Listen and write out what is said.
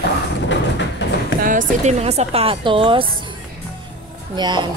Tapos ito yung mga sapatos. Yan.